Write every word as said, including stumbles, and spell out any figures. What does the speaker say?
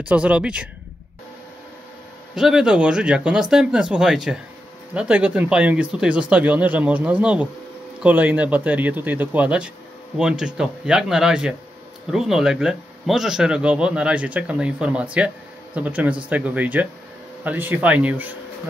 Co zrobić? Żeby dołożyć jako następne, słuchajcie. Dlatego ten pająk jest tutaj zostawiony, że można znowu kolejne baterie tutaj dokładać. Łączyć to jak na razie równolegle, może szeregowo, na razie czekam na informację. Zobaczymy, co z tego wyjdzie. Ale jeśli fajnie już.